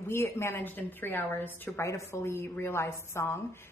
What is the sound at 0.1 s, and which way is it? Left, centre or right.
A woman's voice, left.